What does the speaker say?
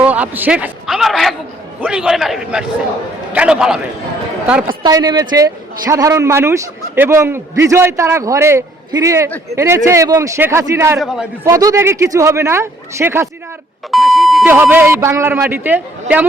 শেখ আমার ভাই গুলি করে মারছে, কেন পালাবে? তার রাস্তায় নেমেছে সাধারণ মানুষ এবং বিজয় তারা ঘরে ফিরিয়ে এনেছে এবং শেখ হাসিনার পদত্যাগে কিছু হবে না, শেখ হাসিনার ফাঁসি দিতে হবে এই বাংলার মাটিতে। তেমন।